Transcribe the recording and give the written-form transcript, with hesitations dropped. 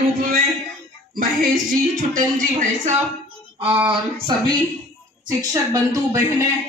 रूप में महेश जी, छुट्टन जी भाई साहब और सभी शिक्षक बंधु बहनें।